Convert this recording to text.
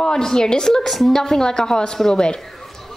On here? This looks nothing like a hospital bed.